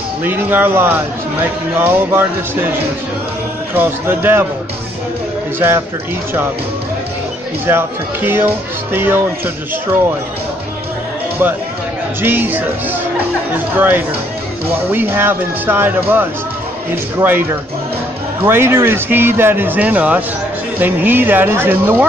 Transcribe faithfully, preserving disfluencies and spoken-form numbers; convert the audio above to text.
Leading our lives, making all of our decisions, because the devil is after each of you. He's out to kill, steal, and to destroy. But Jesus is greater. What we have inside of us is greater. Greater is he that is in us than he that is in the world.